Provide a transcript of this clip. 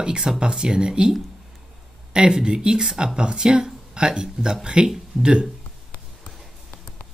X appartient à I, f de x appartient à I, d'après 2.